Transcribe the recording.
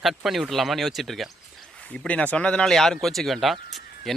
Cut பண்ணி விட்டுலாமான்னு யோசிச்சுட்டு இருக்கேன். இப்படி நான் சொன்னதுனால யாரும் கோச்சிக்க வேண்டாம்.